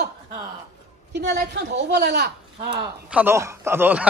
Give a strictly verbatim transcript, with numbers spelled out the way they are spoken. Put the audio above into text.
啊，今天来烫头发来了。啊，烫头，烫头来。